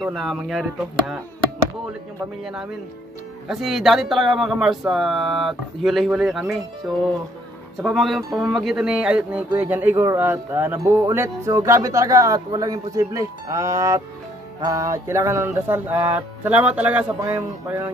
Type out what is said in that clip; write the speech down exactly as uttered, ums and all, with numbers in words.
Na mangyari to, na mabuo ulit yung pamilya namin. Kasi dati talaga mga kamars, uh, huli-huli kami. So sa pamamagitan ni, ni Kuya Jan Igor at uh, nabuo ulit. So grabe talaga at walang imposible. At uh, kailangan ng dasal. At salamat talaga sa Panginoon.